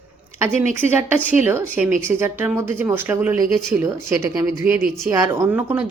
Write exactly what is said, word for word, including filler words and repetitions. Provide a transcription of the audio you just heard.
আর যে মিক্সি জারটা ছিল, সেই মিক্সি জারটার মধ্যে যে মশলাগুলো লেগেছিল সেটাকে আমি ধুয়ে দিচ্ছি। আর অন্য কোনো।